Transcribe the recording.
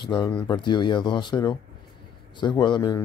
Nacional en el partido día 2-0. Se jugará también.